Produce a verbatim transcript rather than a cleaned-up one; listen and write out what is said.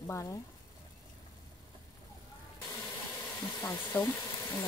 បិល ម្សៅស៊ុប។